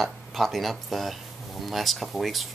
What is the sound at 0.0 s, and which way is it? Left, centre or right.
Speech, centre.